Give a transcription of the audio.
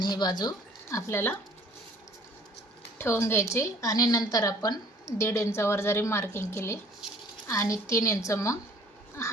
ही बाजू आपल्याला ठेवून घ्यायची आणि नंतर आपण 1.5 इंचावर जरी मार्किंग केली आणि 3 इंच मग.